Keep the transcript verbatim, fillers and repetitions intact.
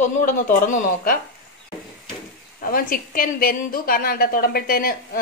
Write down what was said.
ഒന്നുകൂടെ ഒന്ന് തുറന്നു നോക്കാം. അപ്പം ചിക്കൻ വെന്തു. കാരണം അവിടെ തൊടുമ്പോഴത്തേന്.